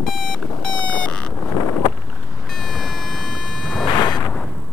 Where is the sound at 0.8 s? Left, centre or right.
Centre.